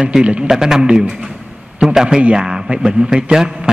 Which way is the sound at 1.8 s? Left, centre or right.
Centre.